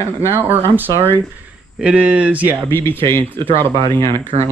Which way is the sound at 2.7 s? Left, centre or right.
Left.